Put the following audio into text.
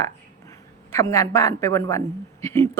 ทำงานบ้านไปวันๆ